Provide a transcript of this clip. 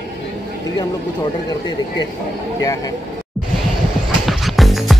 ठीक है, हम लोग कुछ ऑर्डर करते हैं, देखते हैं क्या है।